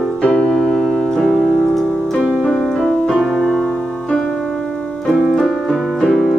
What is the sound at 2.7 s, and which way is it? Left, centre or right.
Piano, centre.